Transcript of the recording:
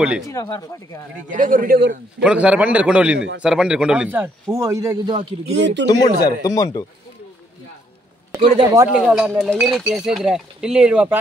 Sir ಪಂಡರ್ ಕೊಂಡೋಲಿ sir ಪಂಡರ್ ಕೊಂಡೋಲಿ. ತುಂಬ ಉಂಟು sir, ತುಂಬ ಉಂಟು. ಕುಡಿದ ಬಾಟ್ಲಿಗಳನ್ನೆಲ್ಲ ಈ ರೀತಿ ಎಸೆದ್ರೆ ಇಲ್ಲಿ ಇರುವ.